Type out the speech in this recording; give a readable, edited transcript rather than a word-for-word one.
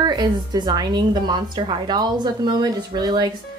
Is designing the Monster High dolls at the moment, just really likes